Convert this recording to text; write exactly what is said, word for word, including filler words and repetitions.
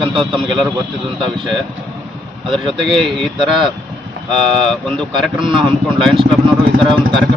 ಅಂತ ತಮಗೆಲ್ಲರಿಗೂ ಗೊತ್ತಿದ್ದಂಥ ವಿಷಯ. ಅದರ ಜೊತೆಗೆ ಈ ಥರ ಆ, ಒಂದು ಕಾರ್ಯಕ್ರಮನ ಹಮ್ಮಿಕೊಂಡು ಲಯನ್ಸ್ ಕ್ಲಬ್ನವರು ಈ ಥರ ಒಂದು ಕಾರ್ಯಕ್ರಮ.